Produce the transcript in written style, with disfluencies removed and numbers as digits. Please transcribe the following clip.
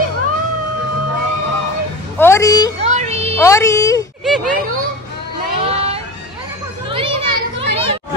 ओरी ओरी।